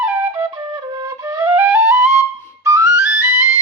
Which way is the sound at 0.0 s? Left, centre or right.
Right.